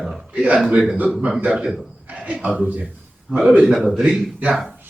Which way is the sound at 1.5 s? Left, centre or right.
Centre.